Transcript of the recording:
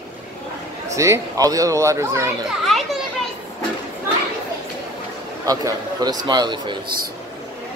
See? All the other letters are in there. I gonna write smiley face. Okay, put a smiley face.